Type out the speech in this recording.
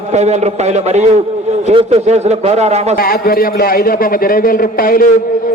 30,000 రూపాయలు మరియు కీర్తి శేషులు కోరా రామ ఆధ్వర్యంలో ఐదో బహుమతి 20,000 రూపాయలు.